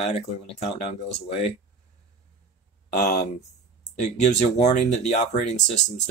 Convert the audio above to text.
Automatically when the countdown goes away. It gives you a warning that the operating system's